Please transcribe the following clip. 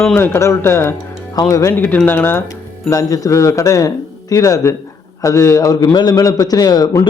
கடவுள்கிட்ட அவங்க வேண்டிக்கிட்டு இருந்தாங்கன்னா இந்த 5 லட்ச ரூபாய் கடன் தீராது. அது அவருக்கு மேலும் மேலும் பிரச்சனையை உண்டு.